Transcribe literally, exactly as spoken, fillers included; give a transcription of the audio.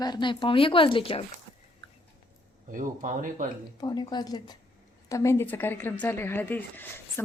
बारा नाही, पावणे एक वाजले की अगं. अयो, पावणे एक वाजले. पावणे एक वाजलेत. आता मेहंदीचा कार्यक्रम चालू आहे, हळदी.